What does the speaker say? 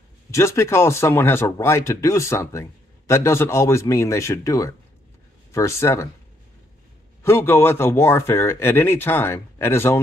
Just because someone has a right to do something, that doesn't always mean they should do it. Verse 7. Who goeth a warfare at any time at his own